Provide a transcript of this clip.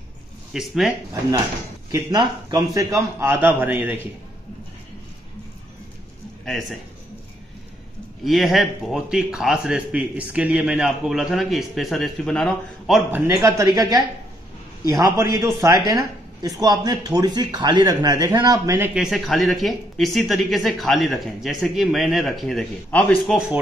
इसमें भरना है। कितना? कम से कम आधा भरें। ये देखिए ऐसे। ये है बहुत ही खास रेसिपी, इसके लिए मैंने आपको बोला था ना कि स्पेशल रेसिपी बना रहा हूं। और भरने का तरीका क्या है, यहाँ पर ये जो साइड है ना, इसको आपने थोड़ी सी खाली रखना है। देख रहे हैं ना आप, मैंने कैसे खाली रखी है, इसी तरीके से खाली रखें जैसे कि मैंने रखी है। देखिए अब इसको फोड़।